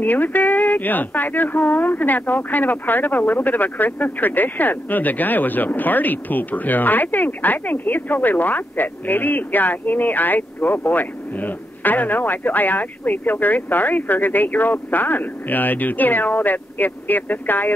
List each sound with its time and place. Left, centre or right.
0.0 s speech: left